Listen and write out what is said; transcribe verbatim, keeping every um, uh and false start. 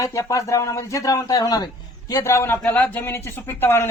या पाच द्रावणामध्ये जे द्रावण तयार होणार आहे ते द्रावण आपल्याला जमिनीची सुपीकता वाढवण्यासाठी.